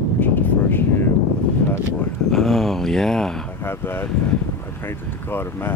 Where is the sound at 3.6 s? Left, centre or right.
Left.